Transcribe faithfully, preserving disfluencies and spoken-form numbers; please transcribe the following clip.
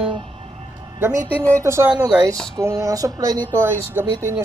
Gamitin nyo ito sa ano guys, kung ang supply nito is gamitin nyo.